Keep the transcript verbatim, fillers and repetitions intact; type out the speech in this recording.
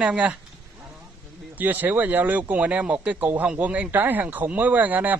Em nha. Chia sẻ và giao lưu cùng anh em một cái cụ Hồng Quân ăn trái hàng khủng mới về nha anh em.